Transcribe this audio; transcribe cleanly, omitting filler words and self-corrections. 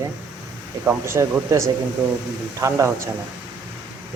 এই কম্প্রেসার ঘুরতেছে কিন্তু ঠান্ডা হচ্ছে না।